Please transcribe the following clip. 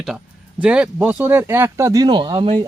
এটা যে বছরের একটা দিনও আমি